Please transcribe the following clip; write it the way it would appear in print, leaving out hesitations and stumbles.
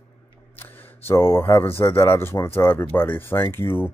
So having said that, I just want to tell everybody thank you.